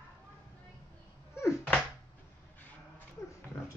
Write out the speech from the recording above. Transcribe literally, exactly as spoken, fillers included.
Hmm. Gonna have to